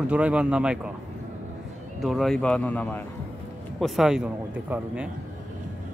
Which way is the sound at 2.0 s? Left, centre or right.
Centre.